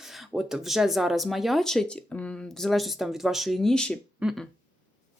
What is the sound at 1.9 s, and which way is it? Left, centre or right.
Speech, left.